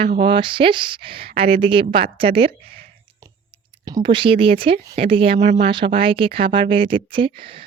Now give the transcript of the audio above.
হওয়া শেষ। আর এদিকে বাচ্চাদের বসিয়ে দিয়েছে। এদিকে আমার মা সবাইকে খাবার বেড়ে দিচ্ছে।